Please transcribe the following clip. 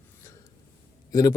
ഇതിന്.